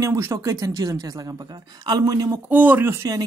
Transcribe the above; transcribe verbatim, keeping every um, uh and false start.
وٕچھتو کۭتہن چیٖزن چھِ اَسہِ لگان بکار۔ الموٗنیمُک اور یُس چھُ یعنی۔